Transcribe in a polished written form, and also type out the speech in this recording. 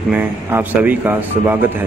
में आप सभी का स्वागत है।